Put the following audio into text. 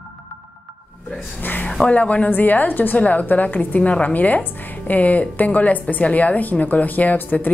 Hola, buenos días. Yo soy la doctora Cristina Ramírez. Tengo la especialidad de ginecología y obstetricia.